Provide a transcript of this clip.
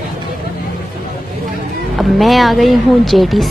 अब मैं आ गई हूँ जेटी।